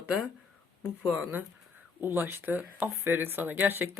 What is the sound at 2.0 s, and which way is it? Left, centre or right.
Speech, right.